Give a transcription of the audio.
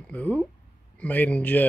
Ooh, made in J.